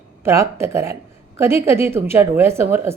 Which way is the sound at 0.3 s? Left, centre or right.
Centre.